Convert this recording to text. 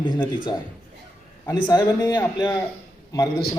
मेहनतीचं आहे आणि साहेबांनी आपल्या मार्गदर्शना.